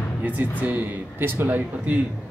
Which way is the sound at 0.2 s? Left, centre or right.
Right.